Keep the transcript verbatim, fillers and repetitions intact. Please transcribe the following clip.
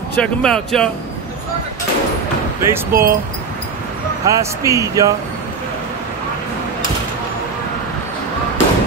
Check them out, y'all. Baseball, high speed, y'all.